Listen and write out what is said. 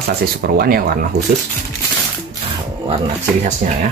Sasis Super One ya, warna khusus, warna ciri khasnya ya.